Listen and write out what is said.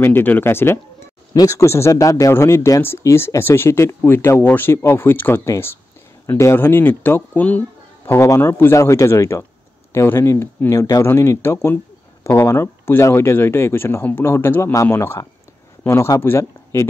78লৈকে আছিলে। Next question আছে, the Deodhani dance is associated with the worship of which goddess? Deodhani নৃত্য কোন ভগৱানৰ পূজাৰ সৈতে জড়িত? দেওধনী নৃত্য কোন ভগৱানৰ পূজাৰ সৈতে জড়িত? এই কুৱেশ্যনটো সম্পূৰ্ণ শুদ্ধ হ'ব মা মনসা। মনসা পূজাত এই।